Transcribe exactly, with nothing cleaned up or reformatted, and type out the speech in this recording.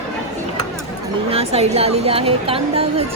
आणि ह्या साईडला आलेली आहे कांदा भजी.